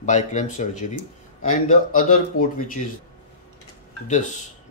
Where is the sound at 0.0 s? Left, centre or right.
Left.